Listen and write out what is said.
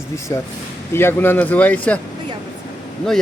60. І як вона називається? Ноябрьська. Ну,